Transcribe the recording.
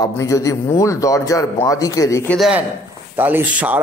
আপনি যদি মূল দরজার বাঁ দিকে রেখে দেন তাহলে সারা